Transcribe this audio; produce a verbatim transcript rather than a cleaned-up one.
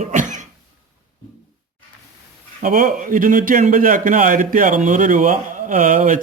അപ്പോൾ ഇരുന്നൂറ്റി എൺപത് ചാക്കിന് ആയിരത്തി അറുന്നൂറ് രൂപ ആ, വെച്ച്.